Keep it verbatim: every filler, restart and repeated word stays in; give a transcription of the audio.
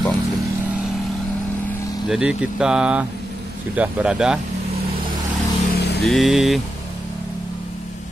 Pak Muslim. Jadi kita sudah berada di.